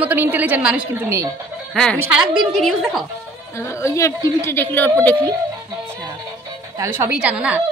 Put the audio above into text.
মতন ইন্টেলিজেন্ট মানুষ কিন্তু নেই। হ্যাঁ। তুমি সারাদিন কি নিউজ দেখো? ওই যে টিভিতে দেখলে অল্প দেখি। আচ্ছা, তাহলে সবই জানো না?